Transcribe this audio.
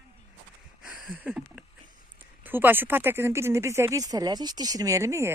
Tuğba şu patatesin birini bize verseler hiç düşürmeyelim iyi.